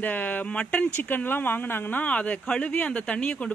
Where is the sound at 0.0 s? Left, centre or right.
Left.